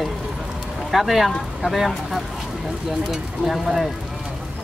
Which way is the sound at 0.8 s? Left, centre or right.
Centre.